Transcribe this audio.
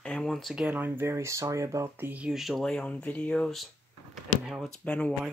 And once again, I'm very sorry about the huge delay on videos and how it's been a while.